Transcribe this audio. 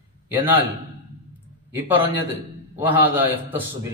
എന്നാൽ ഈ പറഞ്ഞത് വഹാദ യഖ്തസ്സു ബിൽ